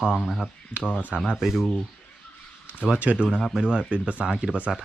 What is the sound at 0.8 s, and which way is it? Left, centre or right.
Speech, right.